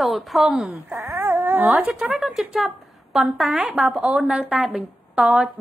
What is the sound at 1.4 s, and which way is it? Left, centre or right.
Dog, right.